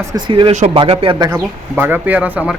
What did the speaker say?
আজকে সিরিয়ালের সব বাগা পেয়ার দেখাবো। বাগা পেয়ার আছে আমার।